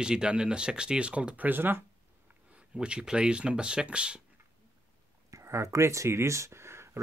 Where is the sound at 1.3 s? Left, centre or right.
Right.